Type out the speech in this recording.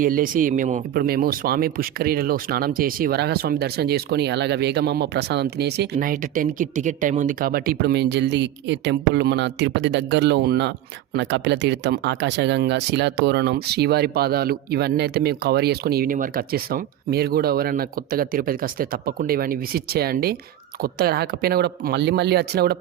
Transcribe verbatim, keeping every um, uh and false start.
వెళ్ళేసి మేము ఇప్పుడు మేము స్వామి పుష్కరిణిలో స్నానం చేసి వరాహస్వామి దర్శనం చేసుకొని అలాగే వేగమాంబ ప్రసాదం తినేసి నైట్ టెన్కి టికెట్ టైం ఉంది కాబట్టి ఇప్పుడు మేము జల్దీ ఈ టెంపుల్ మన తిరుపతి దగ్గరలో ఉన్న మన కపిల తీర్థం, ఆకాశగంగా, శిలాతోరణం, శ్రీవారి పాదాలు ఇవన్నీ అయితే మేము కవర్ చేసుకొని ఈవినింగ్ వరకు వచ్చేస్తాం. మీరు కూడా ఎవరన్నా కొత్తగా తిరుపతికి వస్తే తప్పకుండా ఇవన్నీ విజిట్ చేయండి. కొత్తగా రాకపోయినా కూడా మళ్ళీ మళ్ళీ వచ్చినా కూడా.